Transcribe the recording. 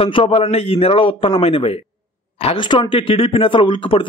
సంక్షోభాలన్నీ ఈ నెలలో ఉత్పన్నమైనవే. ఆగస్టు అంటే టీడీపీ నేతలు ఉలిక్కిపడుతున్నారు.